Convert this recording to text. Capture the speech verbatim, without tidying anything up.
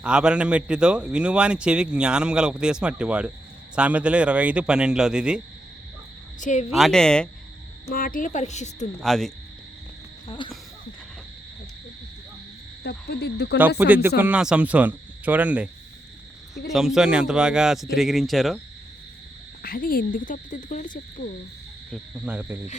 ఆభరణం ఎట్టిదో వినువాని చెవి జ్ఞానం గల ఉపదేశం అట్టివాడు. సామెతలు ఇరవై ఐదు పన్నెండులోది ఇది. చెవి అంటే మాటలు పరీక్షిస్తుంది. అది. తప్పు దిద్దుకున్న తప్పు దిద్దుకున్న సంసోన్ చూడండి, ఇవి సంసోన్ని ఎంత బాగా చిత్రీకరించారో. అది ఎందుకు తప్పు దిద్దుకున్నాడు చెప్పు. నాకు తెలియదు.